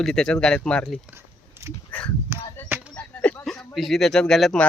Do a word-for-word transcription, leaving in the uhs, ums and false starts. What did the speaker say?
त्याच्याच गाड्यात मारली पिशवी, त्याच्याच गाड्यात मार.